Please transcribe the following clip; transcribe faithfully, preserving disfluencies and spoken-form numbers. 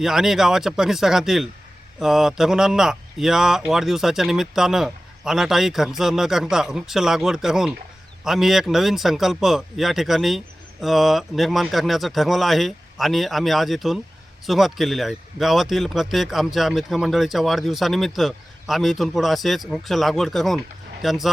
आणि गावाच्या परिसरातील अ, तरुणांना या वाढदिवसाच्या निमित्तानं अनाठाई खर्च न करता वृक्ष लागवड करून आम्ही एक नवीन संकल्प या ठिकाणी अ, निर्माण करण्याचं ठरवलं आहे आणि आम्ही आज इथून सुरुवात केलेली आहे. गावातील प्रत्येक आमच्या मित्रमंडळीच्या वाढदिवसानिमित्त आम्ही इथून पुढं असेच वृक्ष लागवड करून त्यांचा.